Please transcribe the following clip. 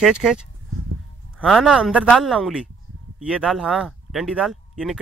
खींच खींच, हाँ ना अंदर डाल ना उंगली, ये डाल, हाँ डंडी डाल, ये निकल।